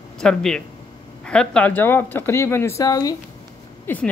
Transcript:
تربيع، حيطلع الجواب تقريبا يساوي 2.